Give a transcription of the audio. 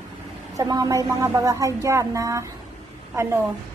Sa mga may mga bahay dyan na ano,